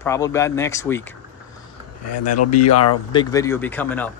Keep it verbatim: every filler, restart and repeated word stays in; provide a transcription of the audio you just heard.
Probably about next week. And that'll be our big video be coming up.